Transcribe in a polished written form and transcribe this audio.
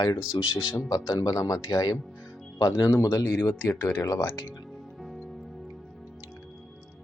സുവിശേഷം 19-ാം അധ്യായം 11 മുതൽ 28 വരെയുള്ള വാക്യങ്ങൾ.